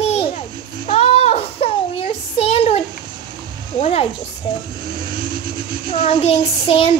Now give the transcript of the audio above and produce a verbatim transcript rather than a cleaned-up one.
Oh, you're sandwich. What I just hit? Oh, I'm getting sand.